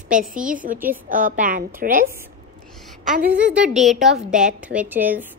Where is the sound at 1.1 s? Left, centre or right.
Right.